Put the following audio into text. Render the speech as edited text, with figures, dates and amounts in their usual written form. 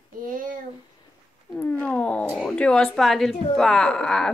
Nå, det er jo også bare et lille barn.